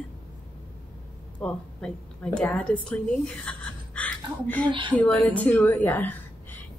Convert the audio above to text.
Well, my dad is cleaning. Oh, he wanted to, yeah.